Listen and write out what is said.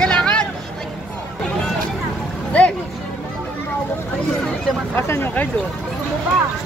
Lakad! Asan yung kayo?